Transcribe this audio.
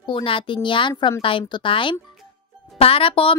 Po natin yan from time to time para po.